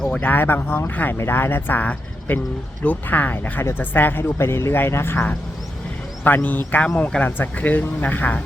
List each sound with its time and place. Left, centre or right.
0.2 s speech: left
6.2 s speech: left
6.8 s speech: centre
7.3 s speech: left